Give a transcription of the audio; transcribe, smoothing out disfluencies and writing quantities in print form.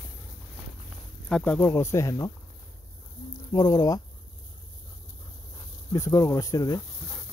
アクアゴロゴロせえへんの？ゴロゴロは？ビスゴロゴロしてるで。